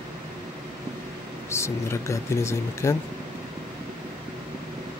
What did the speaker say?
بس نرجع الدنيا زي ما كان.